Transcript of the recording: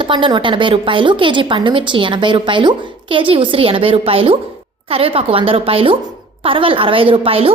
పండు 180 రూపాయలు, కేజీ పండు మిర్చి 80 రూపాయలు, కేజీ ఉసిరి 80 రూపాయలు, కరివేపాకు 100 రూపాయలు, పర్వల్ 65 రూపాయలు.